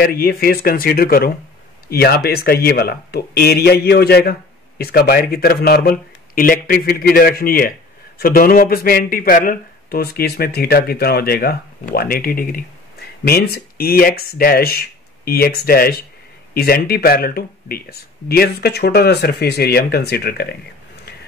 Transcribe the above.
अगर ये face consider करो यहाँ पे इसका ये वाला, तो एरिया ये हो जाएगा इसका बाहर की तरफ normal, electric field की डायरेक्शन ये है, सो दोनों आपस में एंटी पैरेलल, तो उस केस में थीटा कितना हो जाएगा 180 degree. Means EX dash is anti parallel to DS। DS उसका छोटा सा सरफेस एरिया हम कंसीडर करेंगे।